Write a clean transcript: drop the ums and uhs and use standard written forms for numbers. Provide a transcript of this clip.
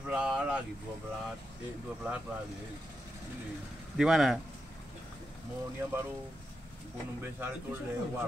Belah lagi 12 lagi ini. Di mana? Mau nia baru Gunung Besar itu lewat.